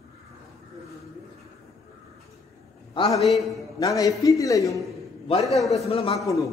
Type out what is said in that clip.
ஆகவே நாங்கள் எஃப்இடிலையும் வரிதாக சிம்பலை மார்க் பண்ணுவோம்.